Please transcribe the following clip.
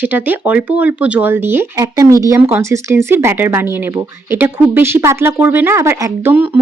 সেটাতে অল্প অল্প জল দিয়ে একটা মিডিয়াম কনসিস্টেন্সির ব্যাটার বানিয়ে নেব। এটা খুব বেশি পাতলা করবে না, আবার একদম।